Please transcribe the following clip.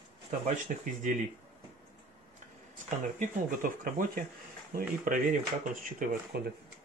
табачных изделий. Сканер пикнул, готов к работе. Ну и проверим, как он считывает коды.